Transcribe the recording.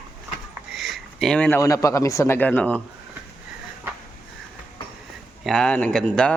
Eh, may nauna pa kami sa nagano. Oh. Yan, ang ganda.